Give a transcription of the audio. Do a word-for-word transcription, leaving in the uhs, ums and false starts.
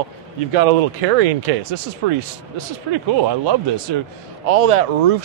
You've got a little carrying case. This is pretty, this is pretty cool. I love this. So all that roof